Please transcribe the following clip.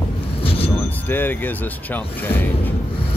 So instead, it gives us chump change.